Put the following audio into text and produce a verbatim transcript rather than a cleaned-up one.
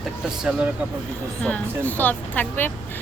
একটা স্যালোয়ারের কাপড় কিন্তু soft, same. Soft থাকবে।